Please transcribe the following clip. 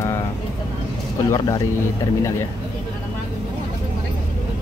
Keluar dari terminal ya.